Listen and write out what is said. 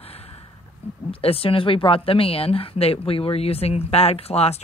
As soon as we brought them in, we were using bagged colostrum.